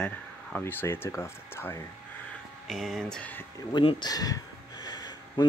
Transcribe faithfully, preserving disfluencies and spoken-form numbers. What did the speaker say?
Obviously, I took off the tire, and it wouldn't wouldn't.